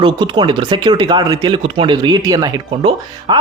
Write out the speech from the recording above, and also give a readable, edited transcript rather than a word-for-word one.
ಕುತ್ಕೊಂಡಿದ್ರು, security guard ರೀತಿಯಲ್ಲಿ ಕುತ್ಕೊಂಡಿದ್ರು ಈಟಿಯನ್ನ ಹಿಡ್ಕೊಂಡು. ಆ